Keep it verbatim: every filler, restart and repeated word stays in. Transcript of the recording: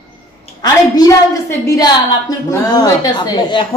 আরে বিড়াল গেছে, বিড়াল, আপনার কোনো ভুল হইতাছে। এখন।